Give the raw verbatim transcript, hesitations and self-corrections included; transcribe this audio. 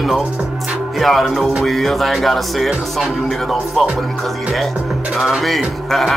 You know, he already know who he is. I ain't gotta say it, cause some of you niggas don't fuck with him cause he that. You know what I mean?